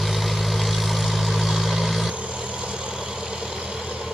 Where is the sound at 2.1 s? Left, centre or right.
Right.